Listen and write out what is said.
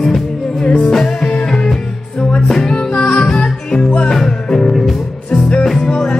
So I turn my eyes inward to search for that.